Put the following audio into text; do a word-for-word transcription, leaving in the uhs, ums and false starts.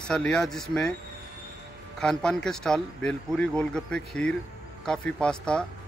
हिस्सा लिया, जिसमें खान पान के स्टॉल, भेलपूरी, गोलगप्पे, खीर, काफ़ी पास्ता।